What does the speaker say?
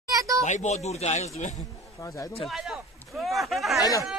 भाई बहुत दूर से आए उसमें। कहाँ से आए तुम? चल।